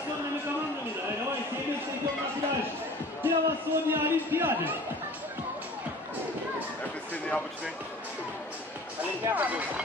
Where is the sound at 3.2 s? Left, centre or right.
Right.